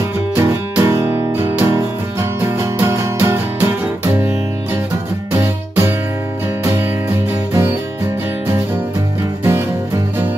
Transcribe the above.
(no speech)